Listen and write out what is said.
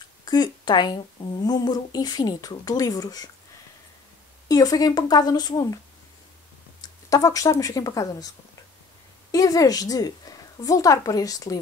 Que tem um número infinito de livros. E eu fiquei empacada no segundo. Estava a gostar, mas fiquei empacada no segundo. E em vez de voltar para este livro,